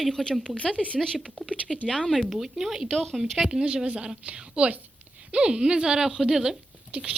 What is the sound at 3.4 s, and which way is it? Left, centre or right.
Speech, centre.